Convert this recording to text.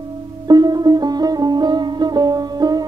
(no speech)